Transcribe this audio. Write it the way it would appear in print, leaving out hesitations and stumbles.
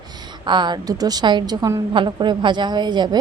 আর দুটো সাইড যখন ভালো করে ভাজা হয়ে যাবে।